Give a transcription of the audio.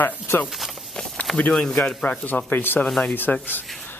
Alright, so we'll be doing the guided practice off page 796.